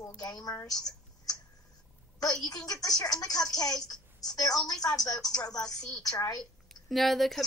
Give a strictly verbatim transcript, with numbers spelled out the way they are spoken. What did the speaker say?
Gamers. But you can get the shirt and the cupcake. They're only five Robux each, right? No, the cup.